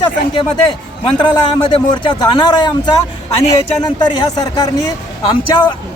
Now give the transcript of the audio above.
संख्येमध्ये मंत्रालयामध्ये मोर्चा जाणार आहे आमचा. आणि याच्यानंतर ह्या सरकारने आमच्या